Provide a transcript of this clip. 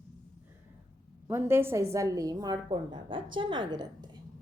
ಒಂದೇ ಸೈಜಲ್ಲಿ ಮಾಡಿಕೊಂಡಾಗ ಚೆನ್ನಾಗಿರುತ್ತೆ.